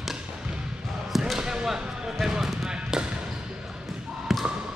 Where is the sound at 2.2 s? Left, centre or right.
Centre.